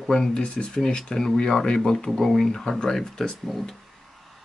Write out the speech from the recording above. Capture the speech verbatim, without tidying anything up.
When this is finished and we are able to go in hard drive test mode.